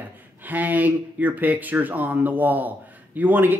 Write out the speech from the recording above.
Hang your pictures on the wall. You want to get